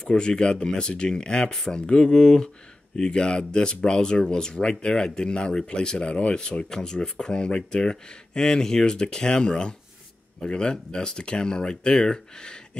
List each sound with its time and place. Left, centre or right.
0.0 s speech: centre
6.7 s speech: centre